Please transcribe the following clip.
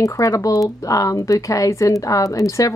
Incredible bouquets and several.